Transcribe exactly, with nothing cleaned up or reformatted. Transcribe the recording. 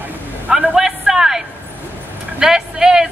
On the west side, this is